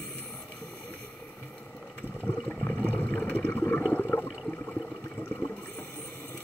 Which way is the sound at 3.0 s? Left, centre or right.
Left.